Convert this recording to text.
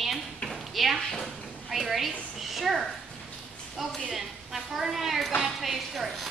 Dan? Yeah? Are you ready? Sure. Okay then. My partner and I are going to tell you a story.